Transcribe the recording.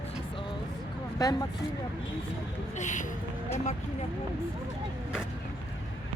Krass aus. Ben bakayım yapayım. Ben bakayım yaparım.